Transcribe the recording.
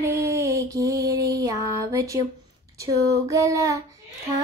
ઘેરે આવજો છોગલા.